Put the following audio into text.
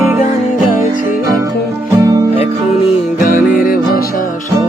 গান গাইছি এখন, এখনই গানের ভাষা।